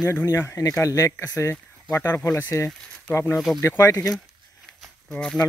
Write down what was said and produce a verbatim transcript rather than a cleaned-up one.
ধুনীয়া ধুনীয়া এনেকুৱা লেক আছে, ৱাটাৰফল আছে। তো আপোনালোকক দেখুৱাই থাকিম। তো আপোনালোক।